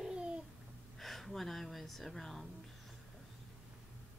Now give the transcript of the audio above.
When I was around.